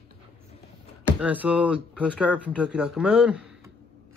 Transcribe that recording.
Nice little postcard from Tokidoki Moon.